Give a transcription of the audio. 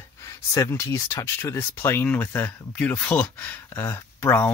70s touch to this plane with a beautiful brown.